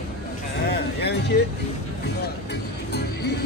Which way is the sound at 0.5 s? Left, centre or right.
Left.